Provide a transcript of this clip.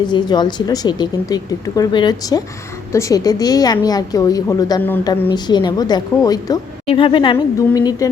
যে জল ছিল সেটি কিন্তু একটু একটু করে বেরোচ্ছে। তো সেটা দিয়েই আমি আর কি ওই হলুদ আর নুনটা মিশিয়ে নেব। দেখো ওই তো এইভাবে না আমি 2 মিনিটের।